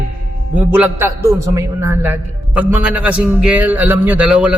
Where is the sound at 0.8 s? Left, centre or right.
Centre.